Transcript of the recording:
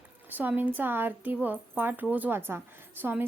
स्वामींचा आरती व पाठ रोज वाचा. स्वामी.